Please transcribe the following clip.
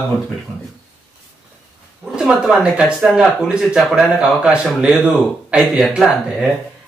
గుర్తుపెట్టుకోండి. మూర్తిమత్వాన్ని ఖచ్చితంగా కొలిచి చెప్పడానికి అవకాశం లేదు. అయితే ఎట్లా అంటే,